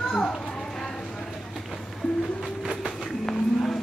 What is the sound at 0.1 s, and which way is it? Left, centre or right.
Children playing, centre.